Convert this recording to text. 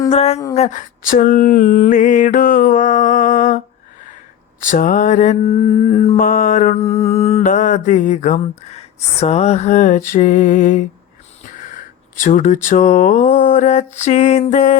മന്ത്രങ്ങൾ ചൊല്ലിടുവാ ചാരന്മാരുണ്ടധികം സഹജേ. ചുടുചോര ചീന്തേ.